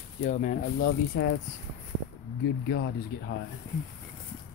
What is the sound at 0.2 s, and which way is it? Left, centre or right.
Speech, left.